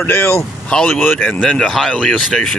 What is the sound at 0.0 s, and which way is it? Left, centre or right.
Speech, left.